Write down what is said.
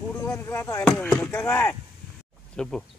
చెప్పు.